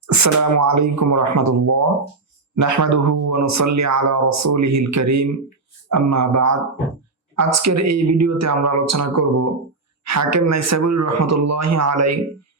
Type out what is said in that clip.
আসসালামু আলাইকুম রহমতুল্লাহ, নাহমাদুহু ওয়া নুসাল্লি আলা রাসূলিহিল কারীম, আম্মা বা'দ। আজকের এই ভিডিওতে আমরা আলোচনা করব হাকিম নাইসাবুরি রহমতুল্লাহি আলাইহি।